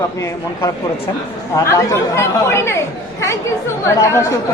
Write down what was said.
আপনি মন খারাপ করেছেন। আমি মন খারাপ করি নাই। Thank you so much.